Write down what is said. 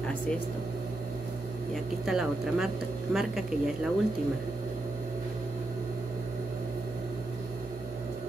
Hace esto. Y aquí está la otra marca que ya es la última.